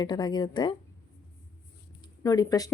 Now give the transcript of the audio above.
ಆಗಿರುತ್ತೆ. ನೋಡಿ, ಪ್ರಶ್ನೆ.